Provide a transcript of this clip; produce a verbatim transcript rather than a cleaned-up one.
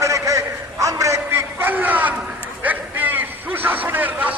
রেখে আমরা একটি কল্যাণ, একটি সুশাসনের।